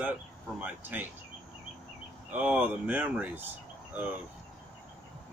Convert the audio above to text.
For my taint. Oh, the memories of